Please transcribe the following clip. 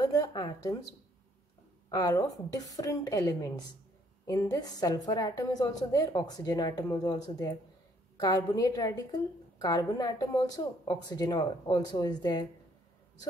The atoms are of different elements. In this, sulfur atom is also there, oxygen atom is also there. Carbonate radical, carbon atom also, oxygen also is there. So